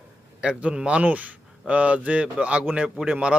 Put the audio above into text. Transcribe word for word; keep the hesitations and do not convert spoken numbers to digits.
একজন মানুষ যে আগুনে পুড়ে মারা।